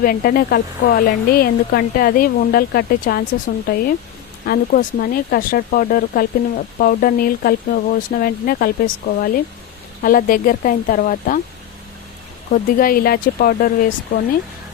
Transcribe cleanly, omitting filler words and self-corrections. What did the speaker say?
వెంటనే కలుపుకోవాలండి, ఎందుకంటే అది ఉండలు కట్టే ఛాన్సెస్ ఉంటాయి. అందుకోసమని కస్టర్డ్ పౌడర్ కలిపిన పౌడర్ నీళ్ళు కలిపి పోసిన వెంటనే కలిపేసుకోవాలి. అలా దగ్గరకు అయిన తర్వాత కొద్దిగా ఇలాచీ పౌడర్ వేసుకొని.